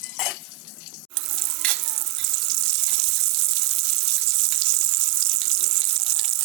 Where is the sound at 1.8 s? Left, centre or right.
Centre.